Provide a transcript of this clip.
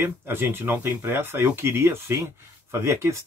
A gente não tem pressa. Eu queria, sim, fazer questão.